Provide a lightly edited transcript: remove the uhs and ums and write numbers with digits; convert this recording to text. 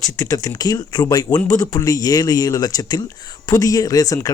திட்டத்தின் கீழ் ரூபாய் 9.77 லட்சத்தில் புதிய ரேஷன் கடை.